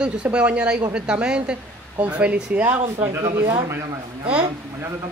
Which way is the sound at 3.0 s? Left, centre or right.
Right.